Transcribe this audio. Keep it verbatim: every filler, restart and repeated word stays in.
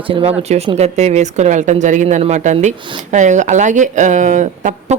చిన్నబాబు ట్యూషన్కి అయితే వేసుకొని వెళ్ళటం జరిగిందనమాట అండి. అలాగే తప్ప.